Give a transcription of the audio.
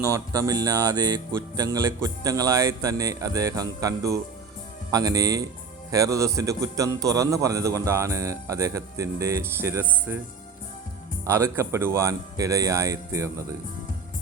നോട്ടമില്ലാതെ കുറ്റങ്ങളെ കുറ്റങ്ങളായി തന്നെ അദ്ദേഹം കണ്ടു. അങ്ങനെ ഹെറോദോസിന്റെ കുറ്റം തുറന്നു പറഞ്ഞതുകൊണ്ടാണ് അദ്ദേഹത്തിന്റെ ശിരസ് അറുക്കപ്പെടുവാൻ ഇടയായി തീർന്നത്.